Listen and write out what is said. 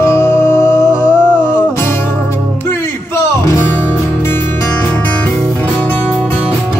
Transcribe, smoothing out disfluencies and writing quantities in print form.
3, 4.